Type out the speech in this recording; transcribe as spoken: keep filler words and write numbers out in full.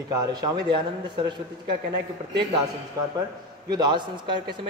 अधिकार है। स्वामी दयानंद सरस्वती जी का कहना है कि प्रत्येक दाह संस्कार पर जो दाह संस्कार के समय।